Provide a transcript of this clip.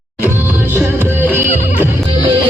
Shabari.